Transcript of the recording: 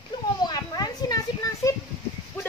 Lu ngomong apaan sih nasib-nasib? Gua udah